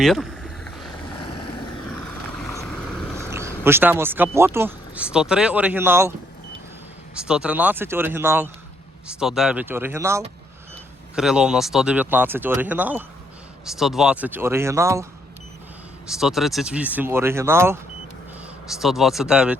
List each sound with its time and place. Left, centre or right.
0.0 s vehicle: centre
1.2 s vehicle: left
2.4 s vehicle: centre
3.2 s speech: centre
7.2 s speech: centre
16.0 s speech: centre
18.8 s speech: centre